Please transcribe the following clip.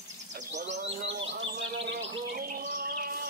أشهد أن محمدا رسول الله.